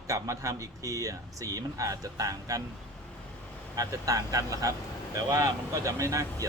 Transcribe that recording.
กลับมาทำอีกทีอ่ะสีมันอาจจะต่างกัน อาจจะต่างกันละครับ แต่ว่ามันก็จะไม่น่าเกลียด